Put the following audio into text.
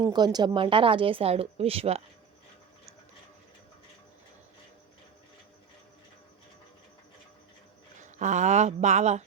ఇంకొంచెం మంట రాజేశాడు విశ్వ. ఆ బావా!